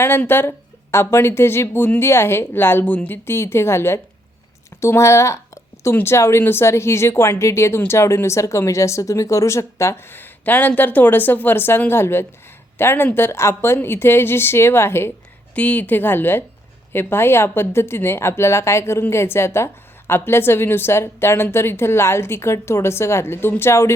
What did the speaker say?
त्यानंतर आपण इथे जी बुंदी आहे, लाल बुंदी, ती इथे घालूयात. तुम्हाला तुमच्या आवडीनुसार ही जी क्वांटिटी आहे तुमच्या आवडीनुसार कमी जास्त तुम्ही करू शकता. त्यानंतर थोडंसं फरसाण घालूयात. त्यानंतर आपण इथे जी शेव आहे ती इथे घालूयात. हे पहा, या पद्धतीने आपल्याला काय करून घ्यायचं आहे आता आपल्या चवीनुसार. त्यानंतर इथे लाल तिखट थोडंसं घातले तुमच्या आवडी.